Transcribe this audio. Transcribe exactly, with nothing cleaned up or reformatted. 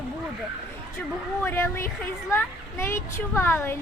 Буде, щоб горя, лиха й зла не відчували.